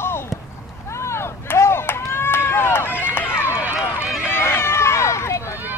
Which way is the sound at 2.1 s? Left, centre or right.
Left.